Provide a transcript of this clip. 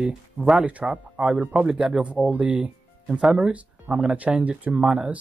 Rally Trap, I will probably get rid of all the infirmaries. I'm going to change it to manors.